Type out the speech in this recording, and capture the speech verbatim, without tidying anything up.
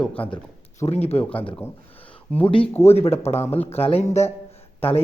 உட்காந்துருக்கும், சுருங்கி போய் உட்காந்துருக்கும். முடி கோதிவிடப்படாமல் கலைந்த தலை.